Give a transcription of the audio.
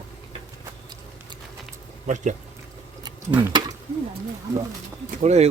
맛있지? 그래.